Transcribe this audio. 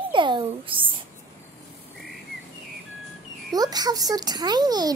Tomatoes. Look how so tiny.